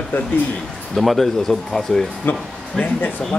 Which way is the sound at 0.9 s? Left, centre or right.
Centre.